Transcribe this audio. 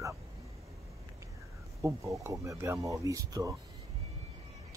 Un po' come abbiamo visto.